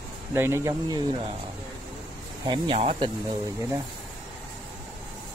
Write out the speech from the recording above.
Đây nó giống như là hẻm nhỏ tình người vậy đó.